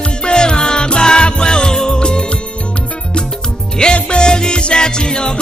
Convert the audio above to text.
Egbe mwa gba guẹ o. Egbe ghi sẹtin ọgọ